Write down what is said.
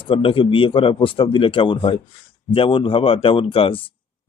রাজকন্যাকে বিয়ে করার প্রস্তাব দিলে কেমন হয়? যেমন ভাবা তেমন কাজ।